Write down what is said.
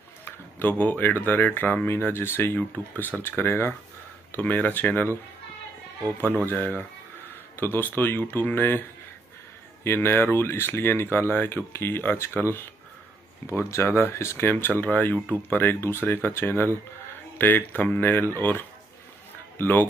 तो वो @RamMeena जिसे यूट्यूब पे सर्च करेगा तो मेरा चैनल ओपन हो जाएगा। तो दोस्तों, यूट्यूब ने ये नया रूल इसलिए निकाला है क्योंकि आजकल बहुत ज़्यादा स्कैम चल रहा है यूट्यूब पर। एक दूसरे का channel tag, thumbnail और लोगो।